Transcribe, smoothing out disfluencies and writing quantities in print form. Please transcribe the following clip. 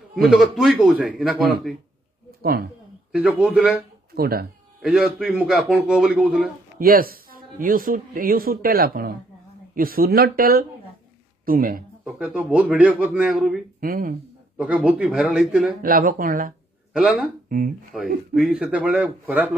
ମୁଇଁ ତୋକେ ତୁଇ କହୁଛେଁ, ଇନା କଣ ତୁଇ? କଣ? ସେ ଯୋଉ କହୁଥିଲେ। କୋଉଟା? ଏଇ ଯୋଉ ତୁଇ ମୁକେ ଆପଣ କହ ବୋଲି କହୁଥିଲେ। Yes, you should tell ଆପଣ। You should not tell ତୁମେ। ତୋକେ ତ ବହୁତ ଭିଡିଓ କରିଥିଲେ ଆଗରୁ ବି। ତୋକେ ବହୁତ ଭାଇରାଲ ହେଇଥିଲେ। ଲାଭ କଣ ହେଲା? ହେଲା ନା? ହଇ, ତୁଇ ସେତେବେଳେ ଖରାପ।